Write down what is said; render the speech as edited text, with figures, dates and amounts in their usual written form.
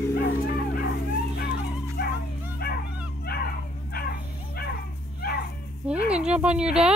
You can jump on your dad.